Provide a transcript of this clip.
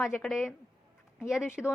माझ्याकडे या दिवशी दोन.